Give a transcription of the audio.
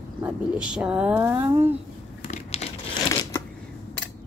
Mabilis siyang.